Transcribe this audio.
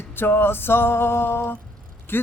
지쳐서.